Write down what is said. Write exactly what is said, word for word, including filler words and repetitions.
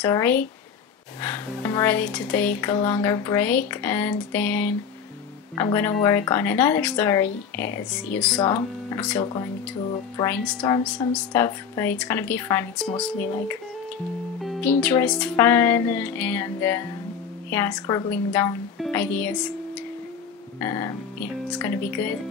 Story. I'm ready to take a longer break and then I'm gonna work on another story. As you saw, I'm still going to brainstorm some stuff, but it's gonna be fun. It's mostly like Pinterest fun and uh, yeah, scribbling down ideas. Um, yeah, it's gonna be good.